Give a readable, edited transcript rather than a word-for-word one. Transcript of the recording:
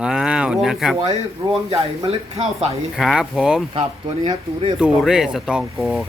อ้าว รวง นะครับ สวยรวงใหญ่เมล็ดข้าวใส ครับผม ครับตัวนี้ครับตูเร่ ตูเร่สตองโก